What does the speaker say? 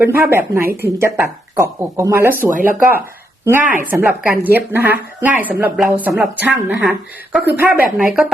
เป็นผ้าแบบไหนถึงจะตัดเกาะอกออกมาแล้วสวยแล้วก็ง่ายสำหรับการเย็บนะคะ ง่ายสำหรับเราสำหรับช่างนะคะ ก็คือผ้าแบบไหนก็